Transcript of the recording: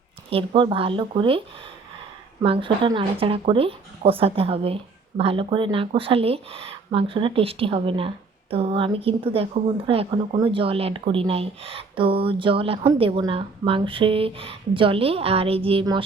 এরপর ভালো করে মাংসটা নাড়াচাড়া করে কষাতে হবে। ভালো করে না কষালে মাংসটা টেস্টি হবে না। তো আমি কিন্তু দেখো বন্ধুরা এখনও কোনো জল অ্যাড করি নাই, তো জল এখন দেব না মাংসে জলে। আর এই যে।